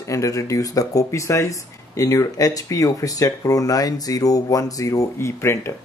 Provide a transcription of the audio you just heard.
And reduce the copy size in your HP OfficeJet Pro 9010E printer.